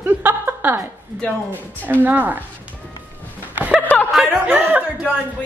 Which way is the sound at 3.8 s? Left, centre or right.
Centre.